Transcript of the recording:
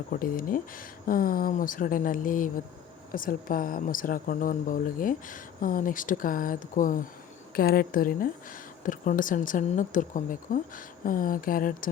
ಕೊಟ್ಟಿದ್ದೀನಿ. ಮೊಸರೊಡೆನಲ್ಲಿ ಇವತ್ತು ಸ್ವಲ್ಪ ಮೊಸರು ಹಾಕ್ಕೊಂಡು ಒಂದು ಬೌಲಿಗೆ, ನೆಕ್ಸ್ಟ್ ಕ್ಯಾರೆಟ್ ತುರಿನ ತುರ್ಕೊಂಡು ಸಣ್ಣ ಸಣ್ಣಗೆ ತುರ್ಕೊಬೇಕು. ಕ್ಯಾರೆಟ್.